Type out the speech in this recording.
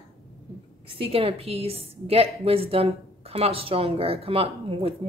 Seek inner peace, get wisdom, come out stronger, come out with